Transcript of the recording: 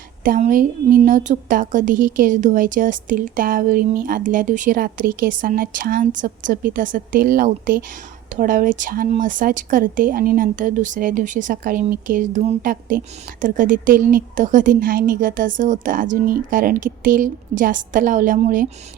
त्यामुळे मी न चुकता कधीही केस धुवायचे असतील त्यावेळी मी आदल्या दिवशी रात्री केसांना छान चपचपीत असं तेल लावते, थोडा वेळ छान मसाज करते आणि नंतर दुसऱ्या दिवशी सकाळी मी केस धुवून टाकते. तर कधी तेल निघतं, कधी नाही निघत असं होतं अजूनही, कारण की तेल जास्त लावल्यामुळे.